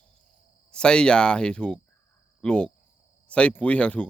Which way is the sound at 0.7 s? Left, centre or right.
Centre.